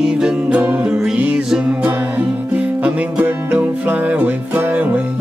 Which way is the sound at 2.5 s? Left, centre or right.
Right.